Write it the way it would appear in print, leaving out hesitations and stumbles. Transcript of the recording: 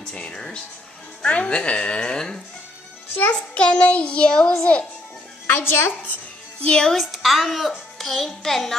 Containers. And then just gonna use it. I just used paint, but